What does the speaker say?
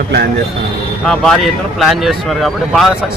Plan చేస్తున్నాను. భారీ ఎత్తున ప్లాన్ చేస్తున్నారు కాబట్టి బాగా.